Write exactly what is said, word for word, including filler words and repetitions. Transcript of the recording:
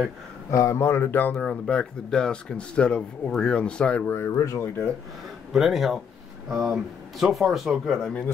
Uh, I mounted it down there on the back of the desk instead of over here on the side where I originally did it. But anyhow, um, so far so good. I mean, this